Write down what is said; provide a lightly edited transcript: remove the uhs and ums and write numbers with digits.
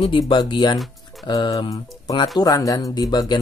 Di bagian pengaturan dan di bagian